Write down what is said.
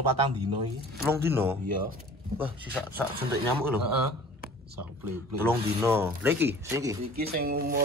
4 dino iki. 3 dino. Iya. Wah, si sak suntik nyamuk lho. Heeh. Sak pli-pli. 3 dino. Lha iki, sing iki. Iki sing umur.